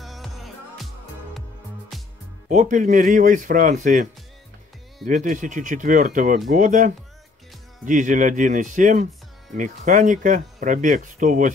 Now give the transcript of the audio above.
Opel Meriva из Франции 2004 года, дизель 1.7, механика, пробег